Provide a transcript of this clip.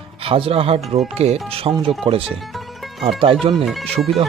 হাজরাহাট রোডকে সংযোগ করেছে। আর তাই জন্যে সুবিধা।